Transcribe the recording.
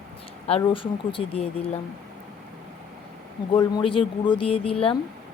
আর রসুন কুচি দিয়ে দিলাম, গোলমরিচের গুঁড়ো দিয়ে দিলাম।